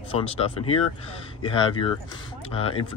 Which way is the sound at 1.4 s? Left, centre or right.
Centre.